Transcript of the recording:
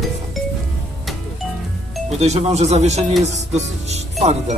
Podejrzewam, że zawieszenie jest dosyć twarde.